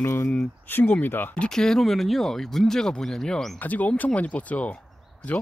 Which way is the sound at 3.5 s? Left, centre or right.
Left.